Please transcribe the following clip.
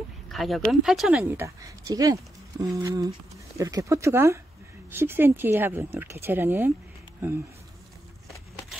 가격은 8,000원입니다. 지금 이렇게 포트가 10cm 화분, 이렇게 제라늄.